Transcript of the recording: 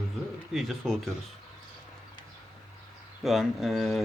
İyice soğutuyoruz. Şu an.